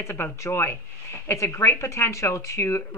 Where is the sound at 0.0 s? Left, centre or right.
Left.